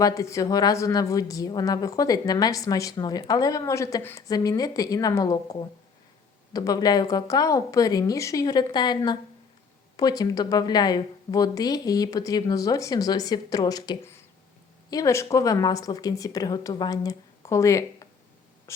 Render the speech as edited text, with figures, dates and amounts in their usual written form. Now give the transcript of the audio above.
Цього разу на воді, вона виходить не менш смачною, але ви можете замінити і на молоко. Добавляю какао, перемішую ретельно, потім додаю води, її потрібно зовсім-зовсім трошки. І вершкове масло в кінці приготування. Коли